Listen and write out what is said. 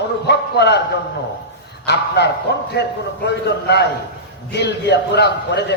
অনুভব করার জন্য আপনার কণ্ঠের কোনো প্রয়োজন নাই, দিল দিয়ে কোরআন পড়ে।